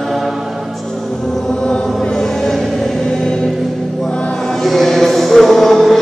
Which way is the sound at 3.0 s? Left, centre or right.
Centre.